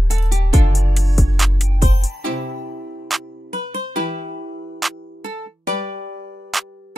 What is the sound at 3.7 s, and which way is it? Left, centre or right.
Music, right.